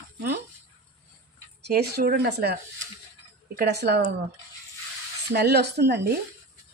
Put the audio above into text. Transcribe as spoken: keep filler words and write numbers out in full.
చేసి చూడండి, అసలు ఇక్కడ అసలు స్మెల్ వస్తుందండి.